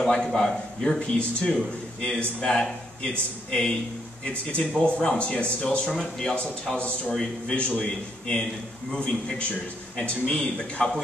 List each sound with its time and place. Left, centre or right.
0.3 s a man's voice: centre
5.9 s a man's voice: centre